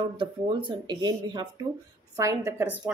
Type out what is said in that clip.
Out the poles and again we have to find the corresponding.